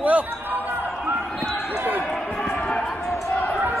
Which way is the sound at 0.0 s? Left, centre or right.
Right.